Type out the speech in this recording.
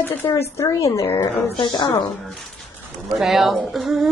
That there was three in there. I was like, oh. Fail.